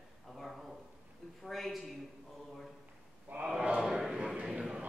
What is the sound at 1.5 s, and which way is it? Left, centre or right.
Speech, centre.